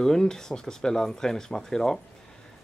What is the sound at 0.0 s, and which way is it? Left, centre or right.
Speech, centre.